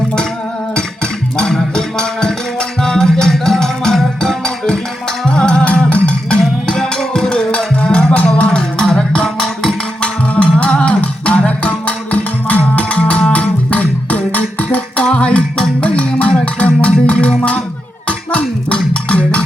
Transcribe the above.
மனது மனது ஒன்னா சேர்ந்தா மறக்க முடியுமா? நீய ஒருவன பகவான் மறக்க முடியுமா? மறக்க முடியுமா? பெற்றெடுத்த தாய் தந்தையை மறக்க முடியுமா? நம்.